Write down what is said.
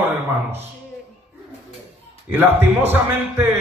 Hermanos. Y lastimosamente